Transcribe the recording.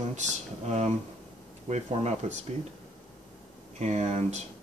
Waveform output speed, and